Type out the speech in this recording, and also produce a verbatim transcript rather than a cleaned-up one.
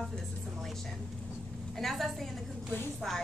For this assimilation. And as I say in the concluding slide,